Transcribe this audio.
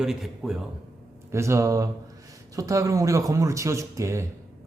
됐고요. 그래서 좋다 그러면 우리가 건물을 지어줄게.